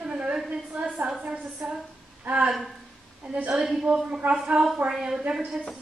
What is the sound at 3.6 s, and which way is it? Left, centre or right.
A woman's voice, centre.